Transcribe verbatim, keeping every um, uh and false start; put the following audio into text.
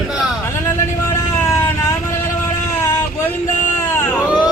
నల్ల నల్లని వాడా, నామలగలవాడా, గోవిందా.